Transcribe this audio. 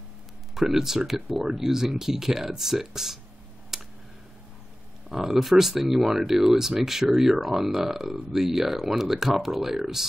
Printed circuit board using KiCad 6. The first thing you want to do is make sure you're on the one of the copper layers.